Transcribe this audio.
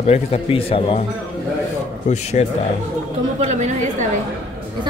Pero es que esta pizza va. Bruschetta. Como por lo menos esta vez. Esta